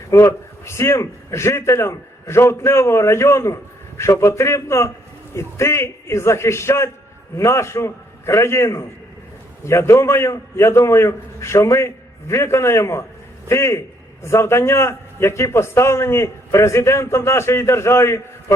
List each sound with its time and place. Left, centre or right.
0.1 s a man's voice: left